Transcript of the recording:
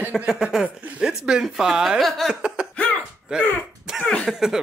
It's been 5.